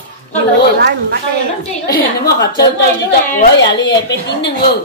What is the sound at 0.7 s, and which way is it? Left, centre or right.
Speech, right.